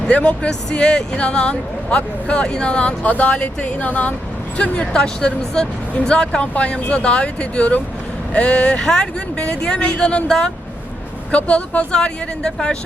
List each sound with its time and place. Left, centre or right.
0.1 s speech: left
4.8 s speech: centre
11.9 s speech: centre